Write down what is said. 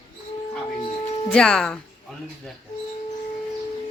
যা। অন্য কিছু দেখা।